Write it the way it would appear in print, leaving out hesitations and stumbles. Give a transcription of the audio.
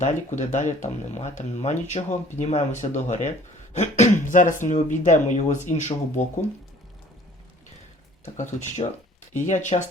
Далі, куди далі, там нема нічого. Піднімаємося до гори. Зараз ми обійдемо його з іншого боку. Так, а тут що? І я часто.